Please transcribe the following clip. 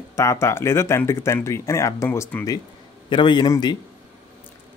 తాత లేదా తండ్రికి తండ్రి అని అర్థం వస్తుంది. 28.